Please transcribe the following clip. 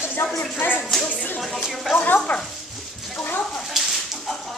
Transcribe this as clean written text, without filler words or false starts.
She's opening presents. Go see. Go help her. Go help her.